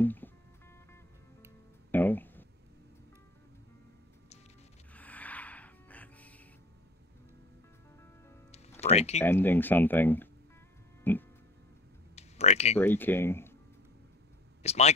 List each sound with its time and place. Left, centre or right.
0.0 s music: centre
1.9 s music: centre
4.9 s music: centre
8.8 s speech: left
9.2 s speech: centre
12.2 s clicking: left
12.7 s speech: centre
14.6 s speech: left